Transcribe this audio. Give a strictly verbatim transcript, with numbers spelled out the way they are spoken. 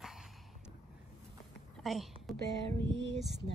Ay, berries na.